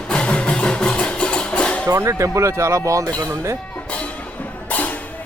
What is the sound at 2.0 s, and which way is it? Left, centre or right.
Speech, right.